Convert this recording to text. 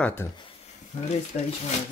În rest aici mai avem.